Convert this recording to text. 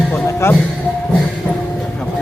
คนนะครับ ครับ